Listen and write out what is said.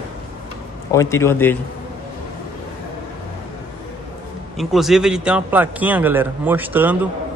Olha o interior dele. Inclusive ele tem uma plaquinha, galera, mostrando.